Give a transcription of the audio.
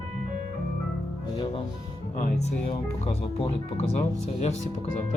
А я вам. А, і це я вам показував. Погляд показав. Це я всі показав, так?